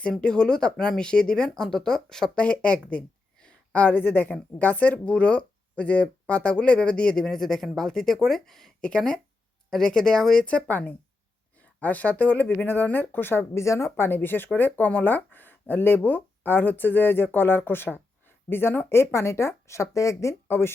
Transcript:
চিমটি হলুদ আপনারা মিশিয়ে দিবেন অন্তত সপ্তাহে একদিন। আর এই যে দেখেন গাছের বুড়ো ওই যে পাতাগুলো এভাবে দিয়ে দিবেন। এই যে দেখেন বালতিতে করে এখানে রেখে দেওয়া হয়েছে পানি, আর সাথে হলে বিভিন্ন ধরনের খোসা ভিজানো পানি, বিশেষ করে কমলা, লেবু আর হচ্ছে যে কলার খোসা ভিজানো এই পানিটা সপ্তাহে একদিন অবশ্যই।